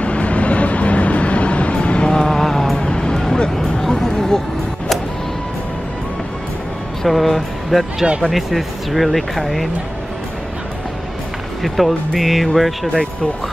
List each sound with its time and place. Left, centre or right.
0.0 s vehicle: left
2.1 s music: centre
2.8 s music: centre
3.5 s a sound: centre
7.0 s speech: centre
11.6 s speech: centre
12.8 s speech: centre